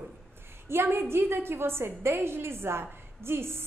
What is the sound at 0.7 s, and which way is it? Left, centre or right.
A woman's voice, right.